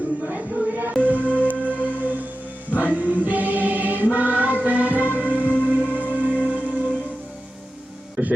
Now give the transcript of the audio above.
Vande Mataram.